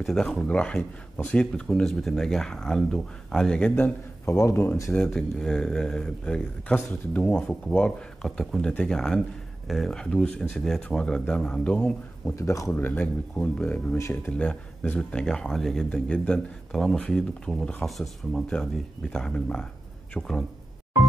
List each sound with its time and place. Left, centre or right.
0.0 s speech: centre
3.7 s a man's voice: left
5.0 s speech: centre
12.4 s speech: left
12.7 s speech: left
13.9 s speech: left
14.3 s speech: centre